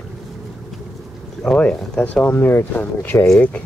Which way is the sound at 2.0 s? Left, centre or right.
Left.